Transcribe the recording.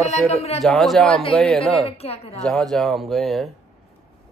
और फिर जहाँ जहाँ हम गए हैं ना, जहाँ जहाँ हम गए हैं।